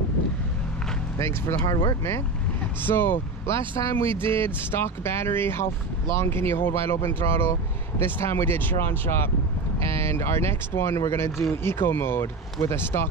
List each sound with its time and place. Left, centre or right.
1.1 s speech: left
2.8 s speech: left